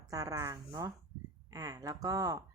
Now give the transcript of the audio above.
ตารางเนาะ แล้วก็